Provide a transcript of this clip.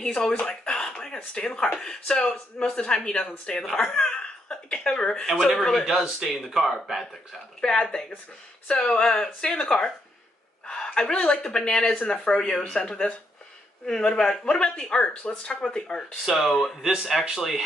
He's always like, oh, I gotta stay in the car. So most of the time he doesn't stay in the car. Like ever. And whenever he does stay in the car, bad things happen. Bad things. So stay in the car. I really like the bananas and the froyo scent of this. What about the art? Let's talk about the art. So this actually